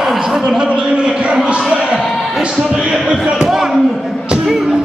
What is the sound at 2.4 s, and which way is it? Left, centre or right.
Speech, right.